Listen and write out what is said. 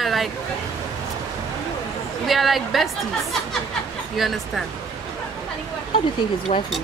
We are like besties. You understand? How do you think his wife will